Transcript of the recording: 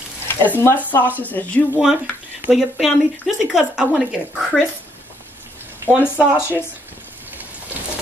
As much sausage as you want for your family, just because I want to get a crisp on the sausage.